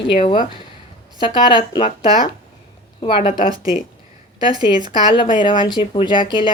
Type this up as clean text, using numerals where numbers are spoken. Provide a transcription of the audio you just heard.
व सकारात्मकता वाढत असते. तसेच कालभैरवांची पूजा केल्या.